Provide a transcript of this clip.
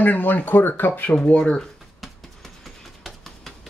1 1/4 cups of water.